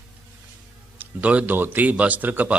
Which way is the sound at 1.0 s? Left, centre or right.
Centre.